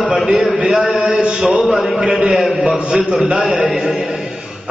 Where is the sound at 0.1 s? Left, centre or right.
Centre.